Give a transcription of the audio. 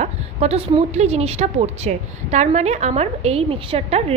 কত স্মুথলি জিনিসটা পড়ছে, তার মানে আমার এই মিক্সচারটা।